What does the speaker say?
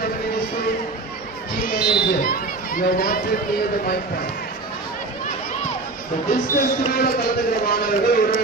School team manager, you are wanted near the mic point. The discus த்ரோல கலந்துக்கிற மாணவர்கள்.